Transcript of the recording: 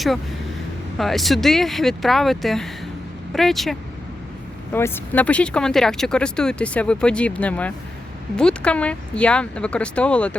Сюди відправити речі. Ось. Напишіть в коментарях, чи користуєтеся ви подібними будками. Я використовувала.